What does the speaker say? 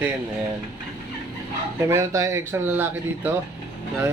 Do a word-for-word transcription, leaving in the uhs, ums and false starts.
Ayan. So meron tayong extra lalaki dito.